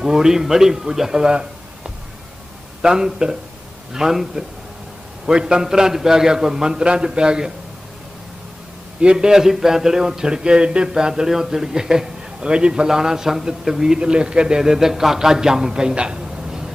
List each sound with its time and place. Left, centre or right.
0.0 s a man's voice: centre
5.2 s a man's voice: centre
9.0 s a man's voice: right